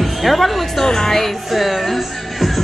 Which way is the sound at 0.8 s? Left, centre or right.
Centre.